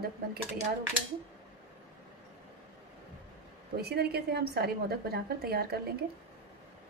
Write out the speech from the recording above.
मोदक बनके तैयार हो गया है। तो इसी तरीके से हम सारे मोदक बनाकर तैयार कर लेंगे।